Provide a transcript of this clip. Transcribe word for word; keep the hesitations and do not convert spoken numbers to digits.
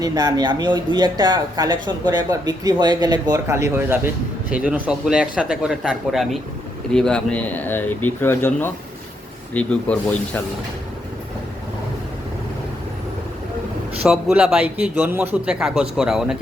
না নিই, আমি ওই দুই একটা কালেকশন করে বিক্রি হয়ে গেলে গড় খালি হয়ে যাবে, সেই জন্য সবগুলো একসাথে করে তারপরে আমি আপনি বিক্রয়ের জন্য রিভিউ করবো ইনশাল্লাহ। সবগুলা বাইকই জন্মসূত্রে কাগজ করা, অনেকে।